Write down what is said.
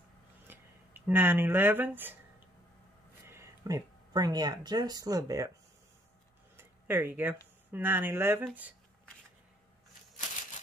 9/11ths. Let me bring you out just a little bit. There you go. 9/11ths.